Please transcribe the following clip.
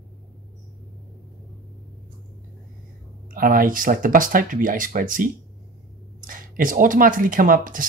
And I select the bus type to be I2C. It's automatically come up to